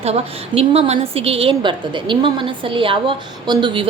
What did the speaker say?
ಅಥವಾ ನಿಮ್ಮ ಮನಸ್ಸಿಗೆ ಏನು ಬರ್ತದೆ, ನಿಮ್ಮ ಮನಸ್ಸಲ್ಲಿ ಯಾವ ಒಂದು.